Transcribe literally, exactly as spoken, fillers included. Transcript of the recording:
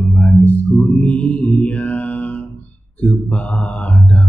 Manis kurnia kepada.